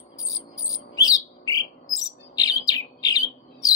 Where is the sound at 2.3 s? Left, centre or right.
Centre.